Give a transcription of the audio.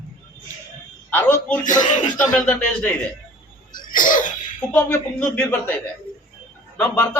63 kilometre Krishna ಮೇಲ್ದಂಡೆ ಯೋಜನೆ ಇದೆ. ಕುಪ್ಪಂಗೆ ಪುಂಗನೂರು ನೀರು ಬರ್ತಾ ಇದೆ. ನಮ್ ಬರ್ತಾ.